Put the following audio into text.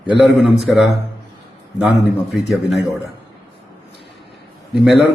ಎಲ್ಲರಿಗೂ ನಮಸ್ಕಾರ. ನಾನು ನಿಮ್ಮ ಪ್ರೀತಿಯ ವಿನಯ್ ಗೌಡ. ನಿಮ್ಮೆಲ್ಲರಿಗೂ.